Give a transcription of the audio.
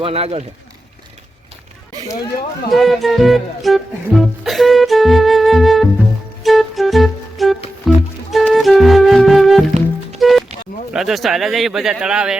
આગળ છે. લો દોસ્તો, હાલા જઈએ બધા તળાવે.